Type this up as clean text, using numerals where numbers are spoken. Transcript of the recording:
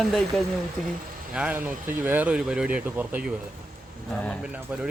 എന്തായി കഴിഞ്ഞു ഉച്ചയ്ക്ക്? ഞാനൊന്ന് ഉച്ചയ്ക്ക് വേറെ ഒരു പരിപാടിയായിട്ട് പുറത്തേക്ക് പോയത്. കാരണം പിന്നെ ആ പരിപാടി.